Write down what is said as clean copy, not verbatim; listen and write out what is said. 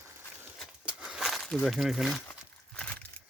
তো দেখেন এখানে।